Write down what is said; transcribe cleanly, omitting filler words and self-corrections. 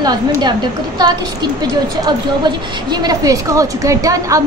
लाजमन dab dab करें ताकि skin पे जो है अब्जॉर्ब हो जाए। ये मेरा फेस का हो चुका है डन। अब।